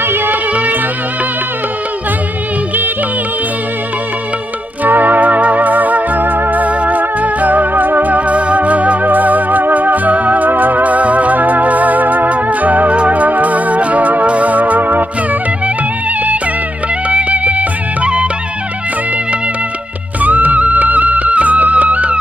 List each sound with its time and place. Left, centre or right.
0.0 s music: right
0.5 s music: right
4.8 s music: right
17.1 s music: right
20.2 s music: right